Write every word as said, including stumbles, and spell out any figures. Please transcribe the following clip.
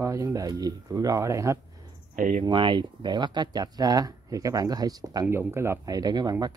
Có vấn đề gì rủi ro ở đây hết. Thì ngoài để bắt cá chạch ra thì các bạn có thể tận dụng cái lợp này để các bạn bắt.